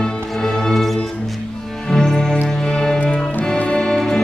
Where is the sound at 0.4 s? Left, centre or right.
Centre.